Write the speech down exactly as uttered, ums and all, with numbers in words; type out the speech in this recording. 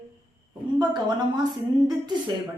ரொம்ப கவனமாக சிந்தித்து செயல்பட.